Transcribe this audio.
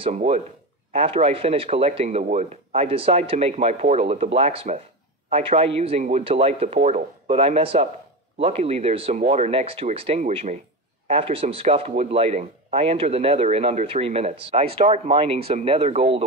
Some wood. After I finish collecting the wood, I decide to make my portal at the blacksmith. I try using wood to light the portal, but I mess up. Luckily there's some water next to extinguish me. After some scuffed wood lighting, I enter the Nether in under 3 minutes. I start mining some nether gold.